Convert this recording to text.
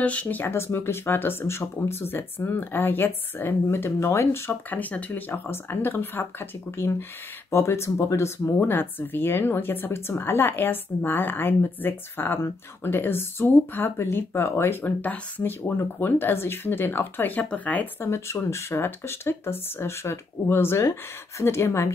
Nicht anders möglich war, das im Shop umzusetzen. Jetzt mit dem neuen Shop kann ich natürlich auch aus anderen Farbkategorien Bobble zum Bobble des Monats wählen. Und jetzt habe ich zum allerersten Mal einen mit 6 Farben. Und der ist super beliebt bei euch und das nicht ohne Grund. Also ich finde den auch toll. Ich habe bereits damit schon ein Shirt gestrickt, das Shirt Ursel. Findet ihr in meinem